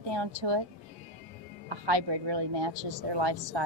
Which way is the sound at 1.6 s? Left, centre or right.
Right.